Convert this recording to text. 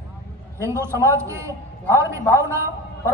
हिंदू समाज की धार्मिक भावना।